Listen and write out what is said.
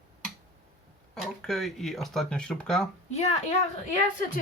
Ok, i ostatnia śrubka. Ja chcę.